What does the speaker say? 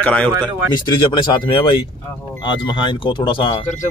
कराए होता है। मिस्त्री जी अपने साथ में है भाई, आज महा इनको थोड़ा सा।